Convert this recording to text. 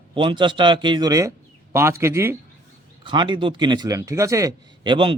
50 টাকা কেজি দরে 5 কেজি খাঁটি দুধ কিনেছিলেন, ঠিক আছে? এবং